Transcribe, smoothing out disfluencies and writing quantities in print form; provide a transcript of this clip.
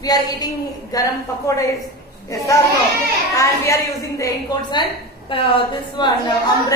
We are eating garam pakodas, yes or no? And we are using raincoats and this one umbrella.